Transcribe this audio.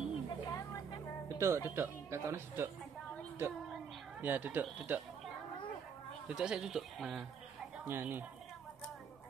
Duduk, duduk. Kakak Nas duduk. Duduk. Ya, duduk, duduk. Duduk, saya duduk. Nah, ya nih.